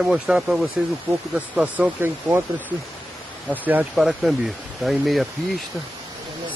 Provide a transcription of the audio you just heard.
Vou mostrar para vocês um pouco da situação que encontra-se a Serra de Paracambi. Está em meia pista.